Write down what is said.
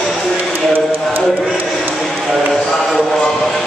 3 kilos, 63 kilos, platform 1.